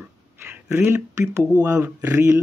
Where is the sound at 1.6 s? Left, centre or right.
Right.